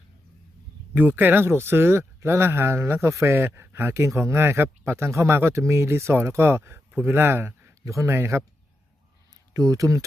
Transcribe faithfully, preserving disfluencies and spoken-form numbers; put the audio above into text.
อยู่ใกล้ร้านสะดวกซื้อร้านอาหารร้านกาแฟหากินของง่ายครับปากทางเข้ามาก็จะมีรีสอร์ทแล้วก็พูลวิลล่าอยู่ข้างในนะครับ อยู่ชุม